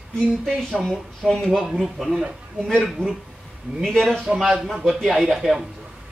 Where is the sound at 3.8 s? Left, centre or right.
Centre.